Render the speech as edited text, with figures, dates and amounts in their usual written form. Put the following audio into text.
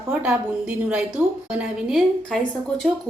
ફટાફટ આ બુંદીનું રાયતું બનાવીને ખાઈ શકો છો.